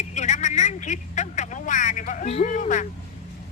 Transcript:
อยู่นะมันนั่งคิดตั้งแต่เมื่อวานเนี่ยว่าเออว่ะ